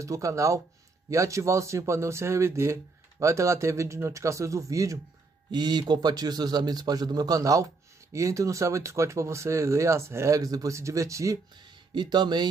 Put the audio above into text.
Do canal e ativar o sininho para não se arrepender. Vai ter lá TV de notificações do vídeo e compartilhe seus amigos para ajudar o meu canal. E entre no server Discord para você ler as regras, depois se divertir. E também.